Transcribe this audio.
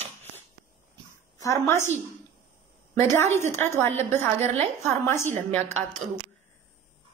ፋርማሲ መድኃኒት እጥረት ባለበት ሀገር ላይ ፋርማሲ ለሚያቃጥሉ።